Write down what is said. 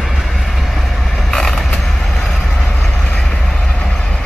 (no speech)